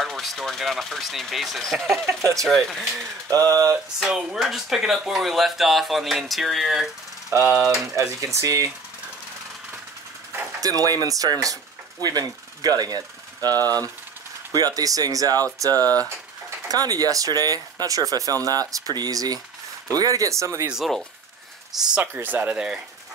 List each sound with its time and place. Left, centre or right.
0.0 s speech: centre
2.0 s speech: right
2.4 s speech: centre
3.3 s speech: right
4.0 s speech: centre
7.2 s ratchet: right
7.5 s speech: centre
7.9 s speech: right
10.6 s speech: right
20.7 s speech: centre
22.0 s speech: right